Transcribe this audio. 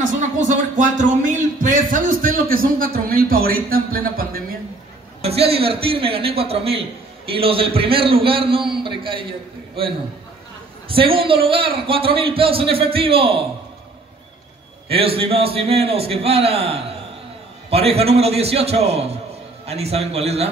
Es una cosa, 4,000 pesos. ¿Sabe usted lo que son 4,000 para ahorita en plena pandemia? Me fui a divertir, me gané 4,000. Y los del primer lugar, no, hombre, cállate. Bueno. Segundo lugar, 4,000 pesos en efectivo. Es ni más ni menos que para pareja número 18. Ah, ni saben cuál es, ¿verdad?